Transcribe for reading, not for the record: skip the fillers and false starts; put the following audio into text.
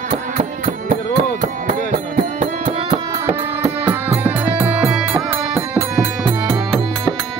রোদ।